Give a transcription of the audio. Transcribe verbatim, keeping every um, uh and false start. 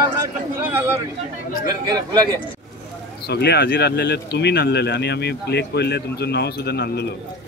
सगळे हाजीर आसलेले, तुमी नासलेले आनी आमी प्लेक पळयल्ले, तुमचो नांव सुद्दां नासलेलो.